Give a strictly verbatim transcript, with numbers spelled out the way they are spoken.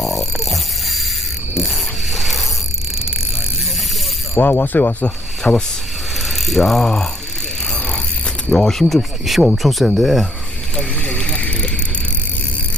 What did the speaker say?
와, 왔어요, 왔어. 잡았어. 야, 야, 힘 좀, 힘 엄청 센데.